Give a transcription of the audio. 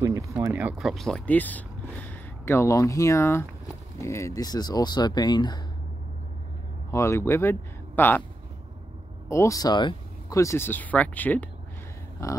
When you find outcrops like this, go along here. Yeah, this has also been highly weathered, but also because this is fractured,